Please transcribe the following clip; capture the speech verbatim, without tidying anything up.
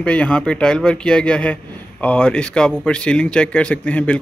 पे यहाँ पे टाइल वर्क किया गया है और इसका आप ऊपर सीलिंग चेक कर सकते हैं, बिल्कुल।